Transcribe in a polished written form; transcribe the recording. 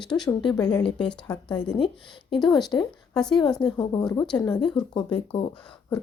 ಶುಂಠಿ ಬೆಳ್ಳುಳ್ಳಿ ಪೇಸ್ಟ್ ಹಾಕ್ತಾಯಿದ್ದೀನಿ. ಇದು ಅಷ್ಟೇ ಹಸಿ ವಾಸನೆ ಹೋಗೋವರೆಗೂ ಚೆನ್ನಾಗಿ ಹುರ್ಕೋಬೇಕು.